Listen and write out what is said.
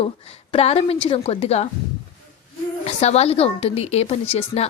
ప్రారంభించడం కొద్దిగా సవాలుగా ఉంటుంది. ఏ పని చేసినా.